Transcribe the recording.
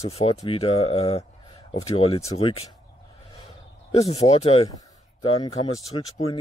Sofort wieder auf die Rolle zurück. Das ist ein Vorteil. Dann kann man es zurückspulen.